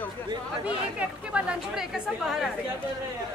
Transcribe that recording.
अभी एक एक्ट के बाद लंच ब्रेक है, सब बाहर आ रहे हैं।